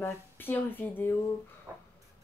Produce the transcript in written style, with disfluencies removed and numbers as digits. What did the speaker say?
Ma pire vidéo.